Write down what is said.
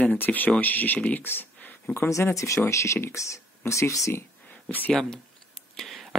נציב שורש שישי של x, במקום זה נציב שורש שישי של x, נוסיף c, וסיימנו.